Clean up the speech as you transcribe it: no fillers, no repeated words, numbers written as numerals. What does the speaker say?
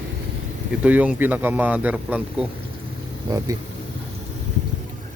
Ito yung pinaka mother plant ko dati.